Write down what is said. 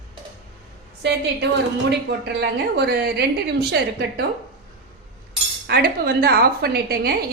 சேர்த்திட்டு ஒரு மூடி போட்டுடலாங்க. ஒரு 2 நிமிஷம் இருக்கட்டும். அடுப்பு வந்து ஆஃப் பண்ணிட்டேங்க.